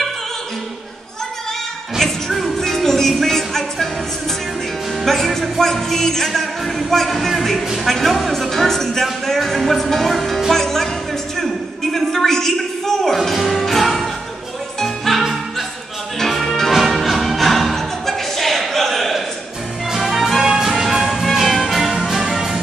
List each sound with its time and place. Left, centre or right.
2.0 s music: centre
5.0 s music: centre
7.8 s speech: centre
9.2 s music: centre
11.9 s music: centre
22.2 s music: centre